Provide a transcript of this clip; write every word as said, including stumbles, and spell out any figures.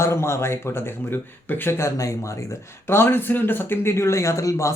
താറുമാറായി പോയിട്ട് അദ്ദേഹം ഒരു ഭിക്ഷക്കാരനായി മാറിയത്. ട്രാവൽ സുനുവിന്റെ സത്യം തേടിയുള്ള യാത്രയിൽ.